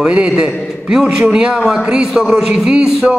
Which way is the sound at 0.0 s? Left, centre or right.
Centre.